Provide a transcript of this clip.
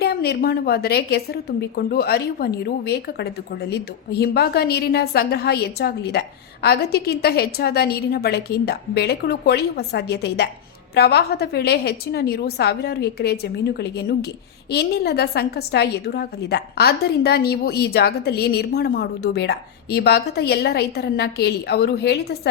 Dam ನಿರ್ಮಾಣವಾದರೆ ಕೆಸರು ತುಂಬಿಕೊಂಡು ಹರಿಯುವ ನೀರು ವೇಗ ಕಳೆದುಕೊಳ್ಳಲಿದ್ದು, ಹಿಂಭಾಗ ನೀರಿನ ಸಂಗ್ರಹ ಹೆಚ್ಚಾಗಲಿದೆ. ಅಗತ್ಯಕ್ಕಿಂತ ಹೆಚ್ಚಾದ ನೀರಿನ ಬಳಕೆಯಿಂದ ಬೆಳೆಗಳು ಕೊಳೆಯುವ ಸಾಧ್ಯತೆ ಇದೆ. ಪ್ರವಾಹದ ವೇಳೆ ಹೆಚ್ಚಿನ ನೀರು ಸಾವಿರಾರು ಎಕರೆ ಜಮೀನುಗಳಿಗೆ ನುಗ್ಗಿ ಇನ್ನಿಲ್ಲದ ಸಂಕಷ್ಟ ಎದುರಾಗಲಿದೆ. ಆದ್ದರಿಂದ ನೀವು ಈ ಜಾಗದಲ್ಲಿ ನಿರ್ಮಾಣ ಮಾಡುವುದು ಬೇಡ. ಈ ಭಾಗದ ಎಲ್ಲ ರೈತರನ್ನ ಕೇಳಿ ಅವರು ಹೇಳಿದ.